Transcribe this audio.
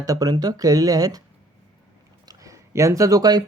आतापर्यंत खेळलेले आहेत. यांचा जो काही